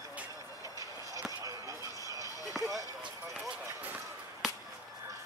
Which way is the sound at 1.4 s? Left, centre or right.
Right.